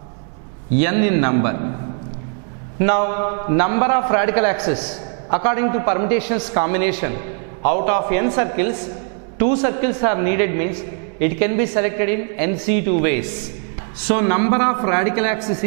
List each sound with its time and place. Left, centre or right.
0.7 s a man's voice: centre
2.8 s a man's voice: centre